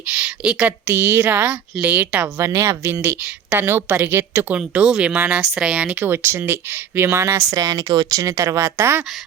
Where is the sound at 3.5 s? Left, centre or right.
Right.